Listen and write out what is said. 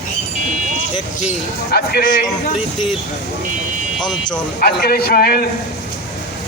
একটি সম্প্রীতির অঞ্চল। আজকের এই সোহেল।